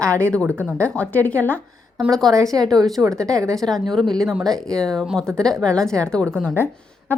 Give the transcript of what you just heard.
Add ചെയ്ത് കൊടുക്കുന്നുണ്ട്. ഒറ്റയടിക്കല്ല, നമ്മൾ കുറേശ്ശെയായിട്ട് ഒഴിച്ച് കൊടുത്തിട്ട് ഏകദേശം ഒരു 500 മില്ലി നമ്മൾ മൊത്തത്തിൽ വെള്ളം ചേർത്ത് കൊടുക്കുന്നുണ്ട്.